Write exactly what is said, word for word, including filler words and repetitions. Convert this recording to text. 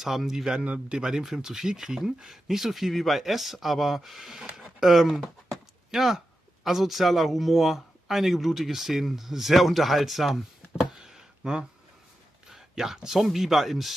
Haben, die werden bei dem Film zu viel kriegen. Nicht so viel wie bei Es, aber ähm, ja, asozialer Humor, einige blutige Szenen, sehr unterhaltsam. Na? Ja, Zombiber im